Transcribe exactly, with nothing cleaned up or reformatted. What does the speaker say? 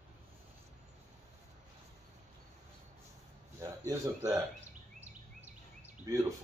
Now, isn't that beautiful?